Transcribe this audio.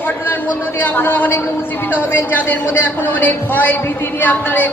ঘটনার মধ্য দিয়ে আপনারা অনেক উজ্জীবিত হবেন, যাদের মধ্যে এখনো অনেক ভয় ভীতি নিয়ে আপনারা।